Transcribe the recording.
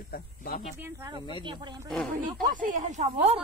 Es que es bien raro, porque por ejemplo, Rico sí es el sabor.